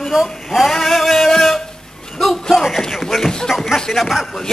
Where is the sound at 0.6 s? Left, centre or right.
Centre.